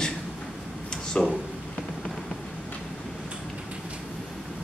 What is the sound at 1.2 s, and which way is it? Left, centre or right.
Speech, left.